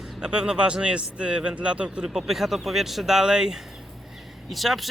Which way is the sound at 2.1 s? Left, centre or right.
Centre.